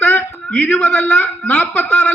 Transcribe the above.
20 അല്ല, 46.